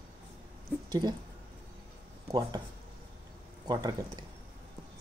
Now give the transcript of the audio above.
ठीक है, quarter, quarter कहते हैं।